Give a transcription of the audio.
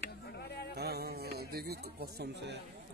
हाँ, देखिए कसम से।